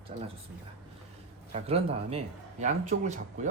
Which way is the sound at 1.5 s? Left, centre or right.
Centre.